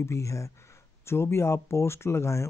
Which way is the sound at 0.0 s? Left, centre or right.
Left.